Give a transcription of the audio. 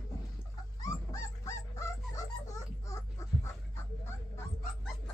(no speech)